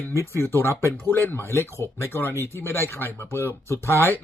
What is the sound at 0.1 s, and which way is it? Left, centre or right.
Speech, left.